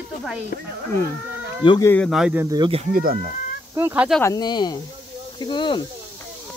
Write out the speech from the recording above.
응. 여기 나야 되는데 여기 한 개도 안 나. 그럼 가져갔네. 지금.